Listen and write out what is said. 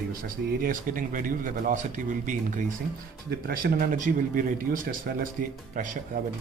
As the area is getting reduced, the velocity will be increasing. So the pressure energy will be reduced as well as the pressure,